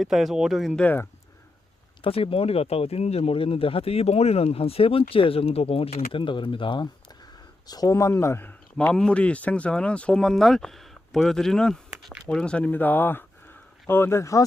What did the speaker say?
있다 해서 오령인데 다섯 개 봉우리가 딱 어디 있는지 모르겠는데 하여튼 이 봉우리는 한 세 번째 정도 봉우리 정도 된다 그럽니다. 소만날, 만물이 생성하는 소만날 보여드리는 오령산입니다. 네.